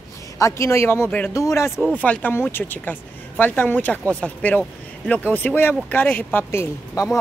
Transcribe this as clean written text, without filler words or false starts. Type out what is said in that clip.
Aquí no llevamos verduras. Falta mucho, chicas. Faltan muchas cosas, pero lo que sí voy a buscar es el papel. Vamos a